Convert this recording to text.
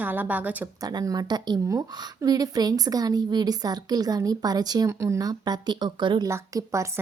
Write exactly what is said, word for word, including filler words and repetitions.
చాలా బాగా చెప్తాడనమాట ఇమ్ము. వీడి ఫ్రెండ్స్ కానీ వీడి సర్కిల్ కానీ పరిచయం ఉన్న ప్రతి ఒక్కరు లక్కీ పర్సన్.